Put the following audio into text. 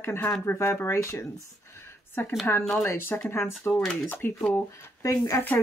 Second-hand reverberations, second-hand knowledge, second-hand stories, people, thing echoes.